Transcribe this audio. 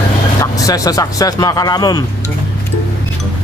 Success sa success mga kalamon.